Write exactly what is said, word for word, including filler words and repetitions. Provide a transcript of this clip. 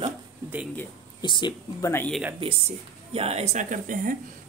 देंगे। इससे बनाइएगा बेस से, या ऐसा करते हैं।